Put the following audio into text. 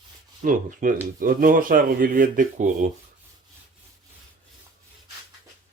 Ну, одного шару Velvet Декору.